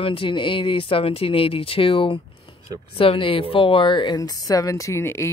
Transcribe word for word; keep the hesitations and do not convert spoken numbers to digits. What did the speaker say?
seventeen eighty, seventeen eighty-two, seventeen eighty-four, and seventeen.